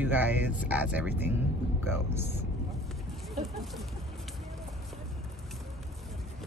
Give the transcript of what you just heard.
You guys as everything goes.